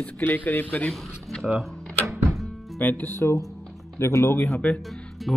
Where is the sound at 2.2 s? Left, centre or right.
Centre.